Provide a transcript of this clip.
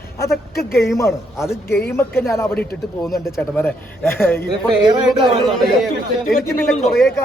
അതൊക്കെ ഗെയിമാണ്. അത് ഗെയിമൊക്കെ ഞാൻ അവിടെ ഇട്ടിട്ട് പോകുന്നുണ്ട് ചേട്ടന്മാരെ. ഇപ്പൊ ഗെയിമോ കാര്യങ്ങളൊന്നുമില്ല. എനിക്ക് പിന്നെ കുറേ.